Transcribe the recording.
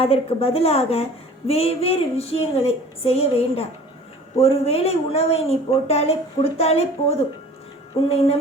அதற்கு பதிலாக வெவ்வேறு விஷயங்களை செய்ய வேண்டாம். ஒருவேளை உணவை நீ போட்டாலே கொடுத்தாலே போதும். உன்னை.